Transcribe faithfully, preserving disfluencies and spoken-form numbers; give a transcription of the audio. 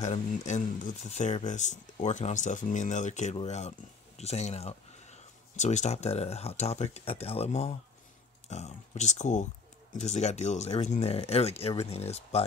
Had him in with the therapist working on stuff, and me and the other kid were out just hanging out. So we stopped at a Hot Topic at the outlet mall, um, which is cool because they got deals, everything there, every, like everything is buy.